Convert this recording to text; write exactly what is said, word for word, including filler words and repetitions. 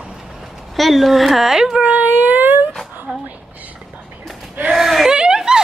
Hello. Hi, Brian. Oh, wait. Hey.